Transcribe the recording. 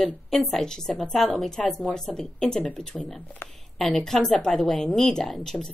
Good insight. She said matzah l'omita is more something intimate between them. And it comes up, by the way, in Nida, in terms of